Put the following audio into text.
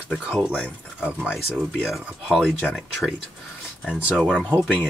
the coat length of mice. It would be a polygenic trait. And so what I'm hoping